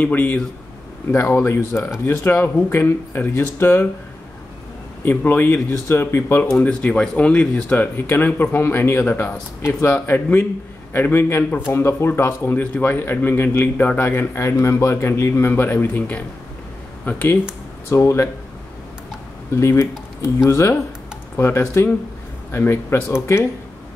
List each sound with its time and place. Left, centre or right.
0.0 s a man's voice: left
1.1 s a man's voice: left
5.0 s a man's voice: left
5.5 s speech: left
6.6 s speech: centre
7.7 s a man's voice: left
17.8 s speech: left
19.5 s speech: left